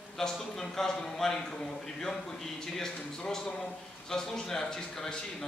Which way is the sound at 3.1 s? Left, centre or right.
Centre.